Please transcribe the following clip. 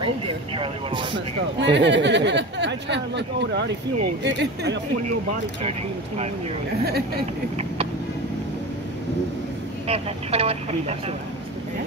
Older. It's messed up. I try to look older. I already feel older. I got 40-year-old body compared to being a 21-year-old. 21.